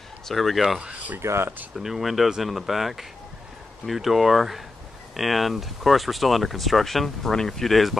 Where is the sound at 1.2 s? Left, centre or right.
Right.